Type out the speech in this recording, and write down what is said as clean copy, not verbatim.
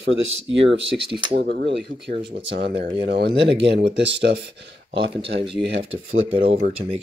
For this year of 64, but really, who cares what's on there, you know? And then again, with this stuff, oftentimes you have to flip it over to make